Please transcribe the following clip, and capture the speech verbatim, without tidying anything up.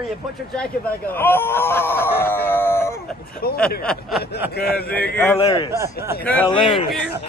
Put your jacket back on. Oh! It's cold here. Cause it gets hilarious. Hilarious.